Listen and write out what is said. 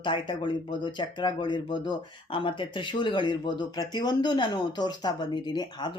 ತಾಯ್ತಗಳಿರ್ಬೋದು, ಚಕ್ರಗಳಿರ್ಬೋದು, ಮತ್ತು ತ್ರಿಶೂಲಗಳಿರ್ಬೋದು, ಪ್ರತಿಯೊಂದು ನಾನು ತೋರಿಸ್ತಾ ಬಂದಿದ್ದೀನಿ. ಆದರೂ.